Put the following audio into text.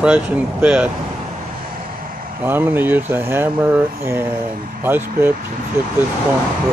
Compression fit. So I'm going to use a hammer and vice grips and see if this won't.